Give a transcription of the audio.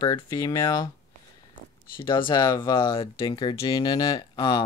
Female. She does have Dinker gene in it.